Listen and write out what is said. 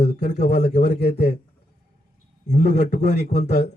కనుక వాళ్ళకి ఎవరికైతే ఇల్లు కట్టుకొని కొంత